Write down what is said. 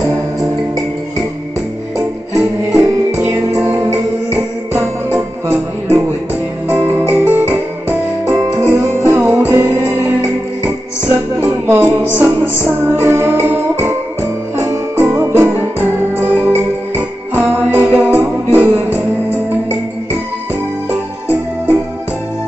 Em như tấm vải lụa nhỏ, thương thâu đêm giấc mộng xanh xao, anh có bờ nào ai đó đưa em.